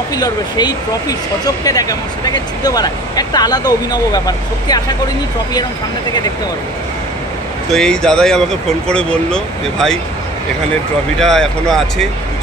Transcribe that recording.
Trophy লড়বে, সেই trophy সচক্ষে দেখা এবং সেটাকে ছুঁতে পারা একটা আলাদা অভিনব ব্যাপার। সত্যি আশা করিনি ট্রফি এরকম সামনে থেকে দেখতে পারবো। তো এই দাদাই আমাকে ফোন করে বলল যে ভাই এখানে ট্রফিটা এখনও আছে।